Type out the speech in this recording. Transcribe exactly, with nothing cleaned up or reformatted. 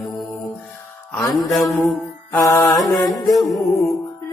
అందము ఆనందము.